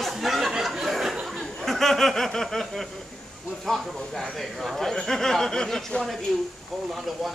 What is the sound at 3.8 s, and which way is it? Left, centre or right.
A man's voice, centre.